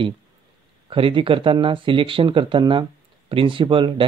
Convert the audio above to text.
खरेदी करताना, सिलेक्शन करताना प्रिन्सिपल.